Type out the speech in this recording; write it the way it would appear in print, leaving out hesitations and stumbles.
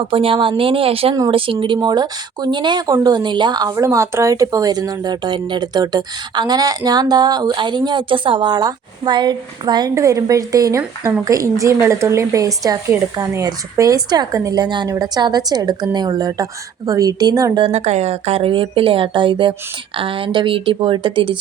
അപ്പോൾ ഞാൻ വന്നതിന് ശേഷം നമ്മുടെ ശിങ്കിടി മോള് കുഞ്ഞിനെ കൊണ്ടുവന്നില്ല, അവൾ മാത്രമായിട്ട് ഇപ്പോൾ വരുന്നുണ്ട് കേട്ടോ എന്റെ അടുത്തോട്ട്. അങ്ങനെ ഞാൻ എന്താ അരിഞ്ഞു വെച്ച സവാള വഴണ്ട് വരുമ്പോഴത്തേനും നമുക്ക് ഇഞ്ചിയും വെളുത്തുള്ളിയും പേസ്റ്റാക്കി എടുക്കാമെന്ന് വിചാരിച്ചു. പേസ്റ്റാക്കുന്നില്ല, ഞാനിവിടെ ചതച്ചെടുക്കുന്നേ ഉള്ളൂ കേട്ടോ. അപ്പോൾ വീട്ടിൽ നിന്ന് കൊണ്ടുവന്ന കറിവേപ്പില കേട്ടോ ഇത്. എന്റെ വീട്ടിൽ പോയിട്ട് തിരിച്ച്.